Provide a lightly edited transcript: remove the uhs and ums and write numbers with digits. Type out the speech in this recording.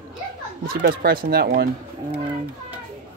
What's your best price on that one?